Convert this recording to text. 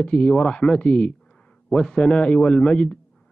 ورحمته والثناء والمجد.